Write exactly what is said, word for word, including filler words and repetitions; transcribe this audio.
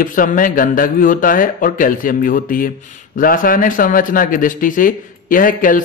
Gypsum में गंधक भी होता है और कैल्शियम भी होती है। रासायनिक संरचना की दृष्टि से यह कैल्शियम।